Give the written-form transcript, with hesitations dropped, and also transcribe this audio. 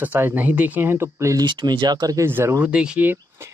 Exercise नहीं देखे हैं तो प्लेलिस्ट में जा कर के ज़रूर देखिए।